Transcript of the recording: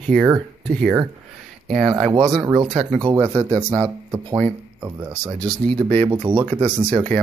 here to here. And I wasn't real technical with it. That's not the point of this. I just need to be able to look at this and say, okay,